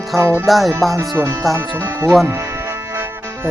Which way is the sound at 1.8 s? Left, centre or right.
Right.